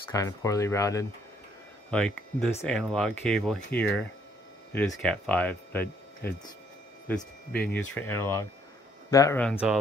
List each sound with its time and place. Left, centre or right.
0.1 s speech: centre
7.7 s speech: left
8.1 s speech: centre